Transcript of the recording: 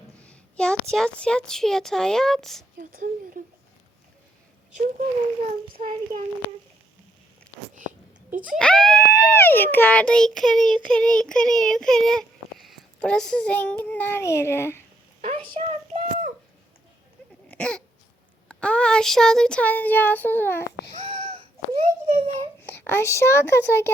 Yat yat yat şu yatağa yat. Yatamıyorum. Çabuk olmamız lazım sahibi gelmeden. İçeri. Aa, yukarıda yukarı yukarı yukarı yukarı. Burası zenginler yeri. Aşağı atla. Aa, aşağıda bir tane casus var. Buraya gidelim. Aşağı kata gel.